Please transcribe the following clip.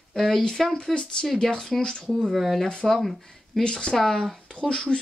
Il fait un peu style garçon, je trouve, la forme. Mais je trouve ça trop chou.